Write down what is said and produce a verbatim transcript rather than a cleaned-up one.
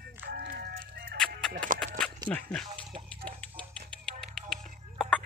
Nah, nah.